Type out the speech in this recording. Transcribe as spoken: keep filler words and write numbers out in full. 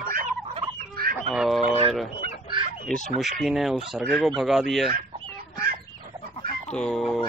और इस मुश्की ने उस सरगे को भगा दिया है। तो।